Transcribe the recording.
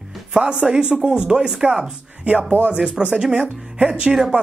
Faça isso com os dois cabos e, após esse procedimento, retire a